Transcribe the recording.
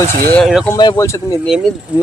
বলছি, এরকমভাবে বলছো তুমি এমনি।